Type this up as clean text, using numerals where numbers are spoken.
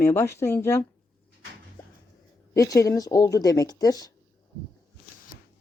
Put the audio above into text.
Başlayınca reçelimiz oldu demektir.